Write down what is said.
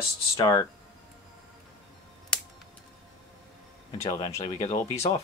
Start until eventually we get the whole piece off.